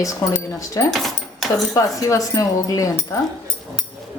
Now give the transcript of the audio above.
ಬೇಯಿಸ್ಕೊಂಡಿದ್ದೀನಿ ಅಷ್ಟೇ, ಸ್ವಲ್ಪ ಹಸಿ ವಾಸನೆ ಹೋಗಲಿ ಅಂತ.